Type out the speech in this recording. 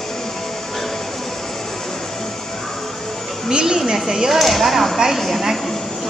Milline see jõevärav välja nägi?